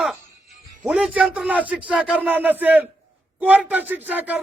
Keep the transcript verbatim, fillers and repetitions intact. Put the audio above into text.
Police यंत्रणा शिक्षा करणार नसेल, कोर्ट शिक्षा करणार.